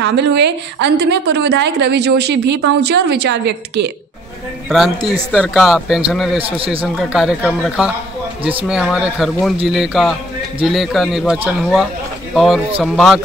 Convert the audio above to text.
शामिल हुए। अंत में पूर्व विधायक रवि जोशी भी पहुंचे और विचार व्यक्त किए। प्रांतीय स्तर का पेंशनर एसोसिएशन का कार्यक्रम रखा, जिसमें हमारे खरगोन जिले का निर्वाचन हुआ और संभाग।